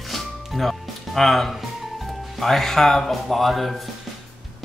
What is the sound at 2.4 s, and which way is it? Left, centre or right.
Speech, centre.